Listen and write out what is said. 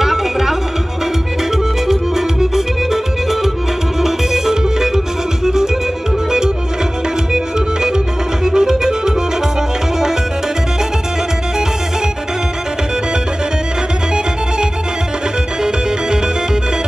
Bravo, bravo!